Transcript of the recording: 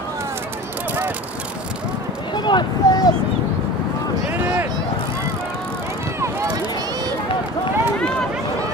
Come on, Seth! Get it!